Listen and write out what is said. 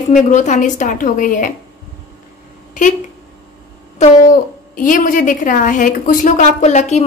में ग्रोथ आनी स्टार्ट हो गई है, ठीक। तो ये मुझे दिख रहा है कि कुछ लोग आपको लकी।